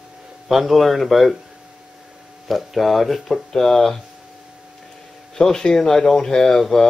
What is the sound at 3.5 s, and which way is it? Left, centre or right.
Speech, centre.